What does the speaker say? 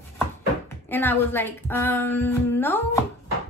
And I was like, no.